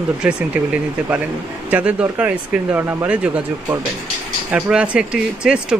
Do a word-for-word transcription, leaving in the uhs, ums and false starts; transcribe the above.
Dressing টেবিলে নিতে পারেন। যাদের দরকার স্ক্রিন দেওয়ার নাম্বারে যোগাযোগ করবেন। তারপরে আছে একটি চেস্ট।